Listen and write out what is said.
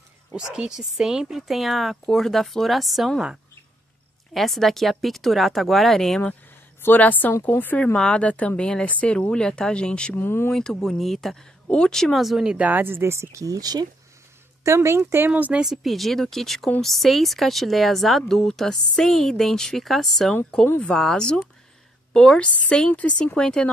Os kits sempre têm a cor da floração lá. Essa daqui é a Picturata Guararema, floração confirmada também, ela é cerúlea, tá, gente? Muito bonita. Últimas unidades desse kit. Também temos nesse pedido kit com 6 catileias adultas sem identificação, com vaso, por R$ 159.